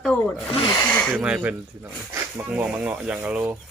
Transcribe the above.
โตดเอามาให้กิน ซื้อมาให้เพิ่นพี่น้อง หมากม่วงหมากเงาะอย่างละโล